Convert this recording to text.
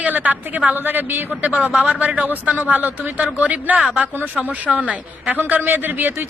গেলে তার থেকে ভালো জায়গায় বিয়ে করতে পারো, বাবার বাড়ির অবস্থানও ভালো, তুমি তো আর গরিব না বা কোনো সমস্যাও নাই। এখনকার মেয়েদের বিয়ে তুই।